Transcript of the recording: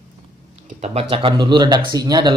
Kita bacakan dulu redaksinya.